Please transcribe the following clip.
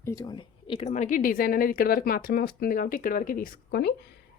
ఇదిగోండి, ఇక్కడ మనకి డిజైన్ అనేది ఇక్కడ వరకు మాత్రమే వస్తుంది కాబట్టి ఇక్కడ వరకు తీసుకొని.